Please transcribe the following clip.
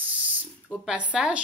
Au passage,